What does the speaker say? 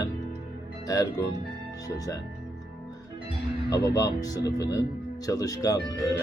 Ergun Sözen. Hababam sınıfının çalışkan